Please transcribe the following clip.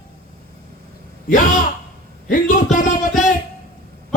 या हिंदुस्थानामध्ये.